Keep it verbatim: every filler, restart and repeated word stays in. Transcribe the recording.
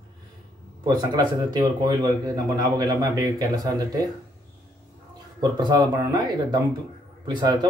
இப்போ சங்கடா சதுர்த்தி ஒரு கோவில் வருது, நம்ம ஞாபகம் இல்லாமல் அப்படியே கேர்லெஸ்ஸாக இருந்துட்டு ஒரு பிரசாதம் பண்ணோன்னா இது தம் புளி சாதத்தை.